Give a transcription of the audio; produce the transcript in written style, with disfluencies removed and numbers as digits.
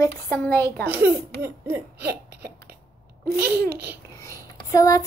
With some Legos. So let's